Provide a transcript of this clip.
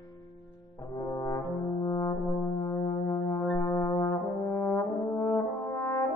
(no speech)